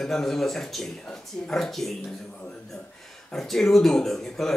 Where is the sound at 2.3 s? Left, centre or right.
Left.